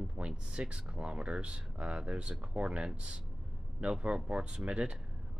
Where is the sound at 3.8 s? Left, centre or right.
Centre.